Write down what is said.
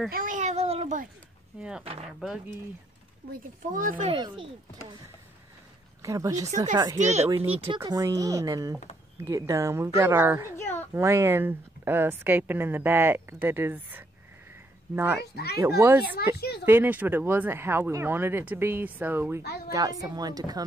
And we have a little buggy. Yep, and our buggy. With full of food. Got a bunch of stuff out here that we need to clean and get done. We've got our landscaping in the back that is not, it was finished, but it wasn't how we wanted it to be. So we got someone to come.